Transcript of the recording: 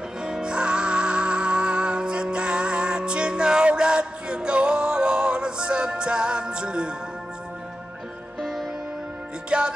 How's it that you know that you go on and sometimes lose? You got.